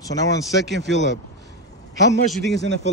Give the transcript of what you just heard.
So now we're on second fuel up. How much do you think it's going to fill